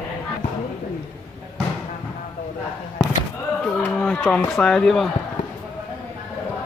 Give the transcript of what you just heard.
ចូលចំខ្សែទៀតបាទ។